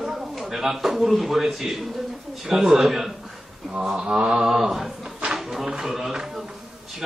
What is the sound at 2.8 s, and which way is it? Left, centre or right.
Speech, centre.